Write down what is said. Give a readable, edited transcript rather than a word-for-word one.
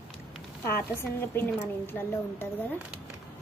పాత శనగపిండి మన ఇంట్లలో ఉంటుంది కదా.